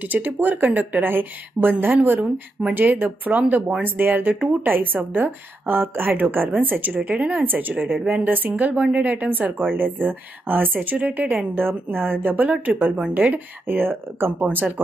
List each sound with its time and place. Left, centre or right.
0.0 s a woman's voice: right